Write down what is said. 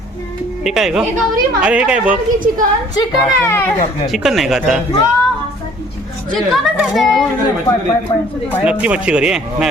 हे काय ग? अरे, हे काय बघ. चिकन. चिकन आहे. चिकन नाही का आता? चिकनच आहे ते. नक्की मच्छी करी आहे नाही.